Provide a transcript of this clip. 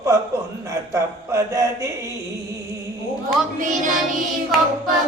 ఒప్పకున్న తప్పదది. ఒప్పిన నీ గొప్ప.